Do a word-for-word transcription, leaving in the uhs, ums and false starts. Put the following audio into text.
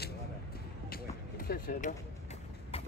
quince cero.